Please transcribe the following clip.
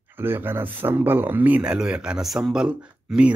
Waxaa loo yaqaanaa sample mean aa loo yaqaanaa, sample mean.